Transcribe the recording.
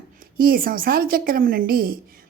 ఈ సంసార చక్రం నుండి.